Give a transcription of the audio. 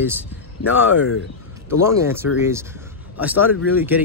Is no. The long answer is I started really getting